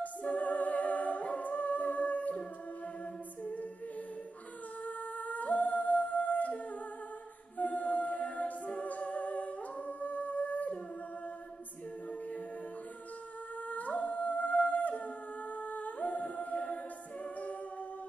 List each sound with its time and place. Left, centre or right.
0.0 s a capella: left
4.8 s humming: left
7.5 s music: left
13.7 s humming: left